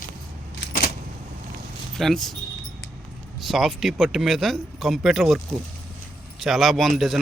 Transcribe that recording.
Friends, softy పట్టు మీద computer work చాలా బాగుంది డిజైన్.